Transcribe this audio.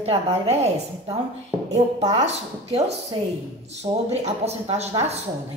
Trabalho é essa. Então, eu passo o que eu sei sobre a porcentagem da soda.